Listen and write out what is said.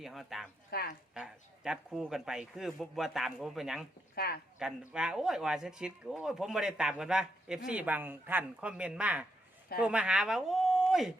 ที่เฮาตาม ค่ะ ก็จัดคู่กันไปคือบ่ตามก็บ่เป็นหยัง ค่ะ กันว่าโอ้ยว่าสักชิดโอ้ยผมบ่ได้ตามกันว่า FC บางท่านคอมเมนต์มา ค่ะ โทรมาหาว่าโอ้ย